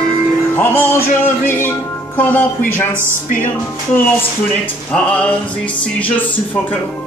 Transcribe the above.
Comment je vis, comment puis-je inspire lorsque vous n'êtes pas ici, je suffoque.